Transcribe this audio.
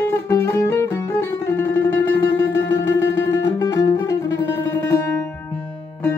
(no speech)